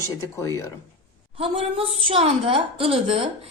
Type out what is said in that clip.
Poşete koyuyorum. Hamurumuz şu anda ılıdı.